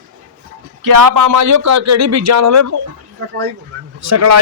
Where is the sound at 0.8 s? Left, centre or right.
Right.